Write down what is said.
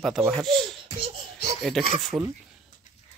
পাতাবাহার, এটা একটি ফুল।